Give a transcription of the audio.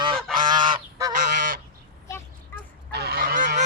(no speech)